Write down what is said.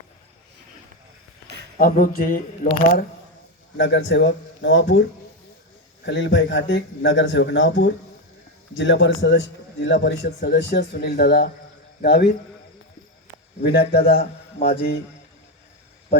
अमृतजी लोहार, नगरसेवक नवापूर, खलीलभाई खाटीक, नगरसेवक नवापूर, जिल्हा परिषद सदस्य सुनील दादा गावित, विनायक दादा माजी.